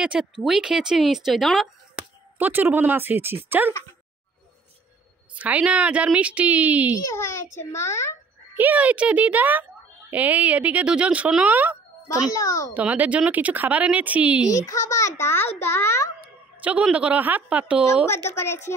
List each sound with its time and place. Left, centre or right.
0.0 s speech: centre
2.3 s speech: right
5.3 s speech: centre
7.1 s a child's voice: left
8.5 s speech: centre
14.5 s a child's voice: left
16.9 s speech: centre
18.0 s a child's voice: left